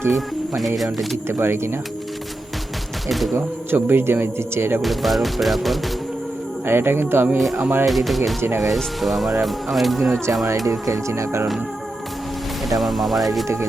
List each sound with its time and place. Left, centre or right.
0.1 s speech: centre
1.3 s speech: right
3.1 s speech: centre
3.8 s a man's voice: right
4.0 s speech: right
4.8 s speech: centre
6.7 s speech: right
7.3 s speech: centre
11.1 s speech: right
12.6 s speech: centre